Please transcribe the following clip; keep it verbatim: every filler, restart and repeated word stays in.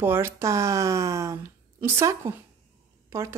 Porta... um saco. Porta.